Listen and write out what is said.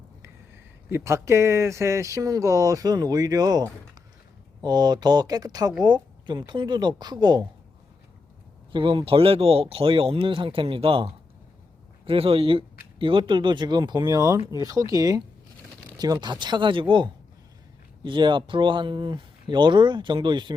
이 밖에서 심은 것은 오히려 더 깨끗하고 좀 통도 더 크고 지금 벌레도 거의 없는 상태입니다. 그래서 이것들도 지금 보면 이 속이 지금 다 차가지고 이제 앞으로 한 열흘 정도 있으면.